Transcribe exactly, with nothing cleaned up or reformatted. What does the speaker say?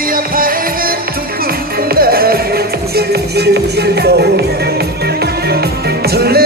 밝은 둥근 달이 둥실둥실 떠오르.